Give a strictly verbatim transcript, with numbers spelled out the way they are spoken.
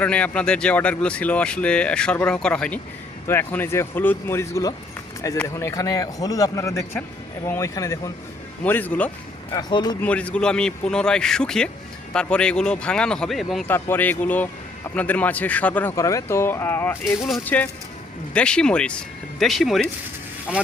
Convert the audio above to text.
কারণে আপনাদের যে অর্ডারগুলো ছিল আসলে সরবরাহ করা হয়নি। তো এখন এই যে হলুদ মরিচগুলো, এই যে দেখুন এখানে হলুদ আপনারা দেখছেন এবং ওইখানে দেখুন মরিচগুলো, হলুদ মরিচগুলো আমি পুনরায় শুকিয়ে তারপরে এগুলো ভাঙানো হবে এবং তারপরে এগুলো আপনাদের মাঝে সরবরাহ করাবে। তো এগুলো হচ্ছে দেশি মরিচ, দেশি মরিচ।